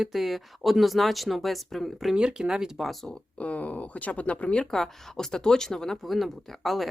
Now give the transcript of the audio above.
Однозначно без примірки навіть базу. Хоча б одна примірка остаточно вона повинна бути. Але